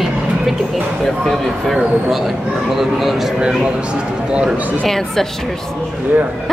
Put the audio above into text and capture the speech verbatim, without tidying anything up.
Freaking They have family affair. They brought like their mother, mothers, grandmother, sisters, daughters, sisters. Ancestors. Yeah.